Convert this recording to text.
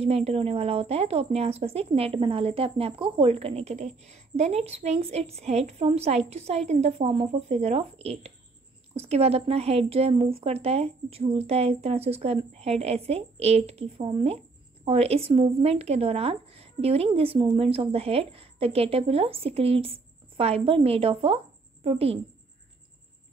में एंटर होने वाला होता है तो अपने आसपास एक नेट बना लेता है अपने आप को होल्ड करने के लिए। Then it swings its head from side to side in the form of a figure of eight. उसके बाद अपना हेड जो है मूव करता है, झूलता है एक तरह से उसका हेड ऐसे 8 की फॉर्म में। और इस मूवमेंट के दौरान, during this movements of the head, the caterpillar secretes fibre made of a protein.